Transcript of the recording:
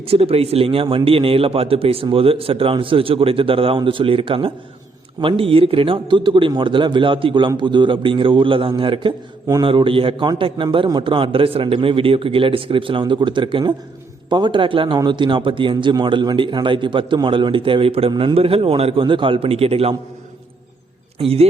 Fixed price இல்லைங்க. வண்டியை நேரில் பார்த்து பேசும்போது சற்று அனுசரித்து குறைத்து தரதாக வந்து சொல்லியிருக்காங்க. வண்டி இருக்கிறேன்னா தூத்துக்குடி மாவட்டத்தில் விளாத்திக்குளம் புதூர் அப்படிங்கிற ஊரில் தாங்க இருக்குது. ஓனருடைய கான்டாக்ட் நம்பர் மற்றும் அட்ரஸ் ரெண்டுமே வீடியோக்கு கீழே டிஸ்கிரிப்ஷனில் வந்து கொடுத்துருக்குங்க. பவர் ட்ராக்ல 445 மாடல் வண்டி, 2010 மாடல் வண்டி தேவைப்படும் நண்பர்கள் ஓனருக்கு வந்து கால் பண்ணி கேட்டுக்கலாம். இதே.